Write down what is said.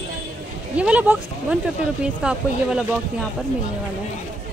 ये वाला box 150 rupees का आपको ये वाला बॉक्स यहाँ पर मिलने वाला है।